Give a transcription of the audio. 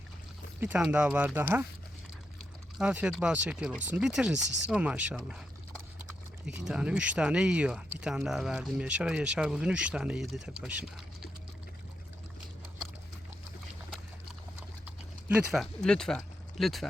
Bir tane daha var daha. Afiyet bal şeker olsun. Bitirin siz. O maşallah. İki tane, üç tane yiyor. Bir tane daha verdim Yaşar'a. Yaşar bugün üç tane yedi tek başına. Lütfen, lütfen, lütfen.